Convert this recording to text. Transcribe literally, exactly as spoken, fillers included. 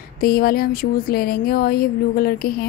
तो ये वाले हम शूज़ ले लेंगे और ये ब्लू कलर के हैं।